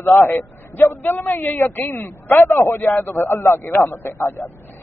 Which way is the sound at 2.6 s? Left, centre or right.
Left.